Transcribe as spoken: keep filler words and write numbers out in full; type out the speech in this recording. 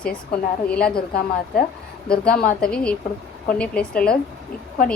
చేసుకున్నారు. ఇలా దుర్గామాత దుర్గామాతవి ఇప్పుడు కొన్ని ప్లేస్లలో ఎక్కువ.